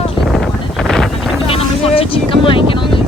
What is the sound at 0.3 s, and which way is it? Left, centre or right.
Wind noise, centre.